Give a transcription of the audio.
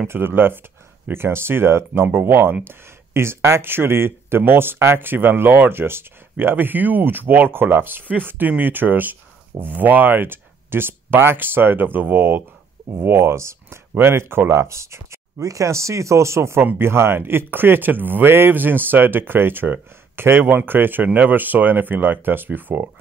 To the left, you can see that number one is actually the most active and largest. We have a huge wall collapse, 50 meters wide. This backside of the wall was when it collapsed. We can see it also from behind. It created waves inside the crater. K1 crater never saw anything like this before.